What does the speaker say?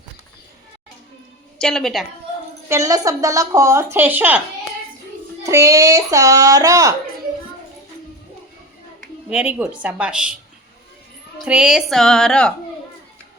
ચલો બેટા, પહેલો શબ્દ લખો, thresher. Thresher. Very good, શાબાશ. થ્રેસર.